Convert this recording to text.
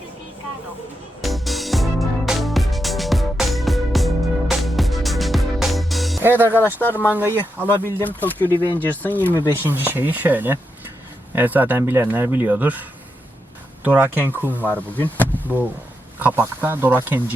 Evet arkadaşlar, mangayı alabildim. Tokyo Revengers'ın 25. şeyi şöyle. Evet, zaten bilenler biliyordur. Doraken Kun var bugün. Bu kapakta Dorakenci.